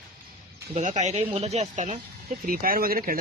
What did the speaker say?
बघा, काही काही मुलं जे असतात ना, ते फ्री फायर वगैरे खेळत.